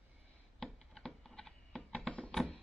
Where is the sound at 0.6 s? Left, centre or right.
Centre.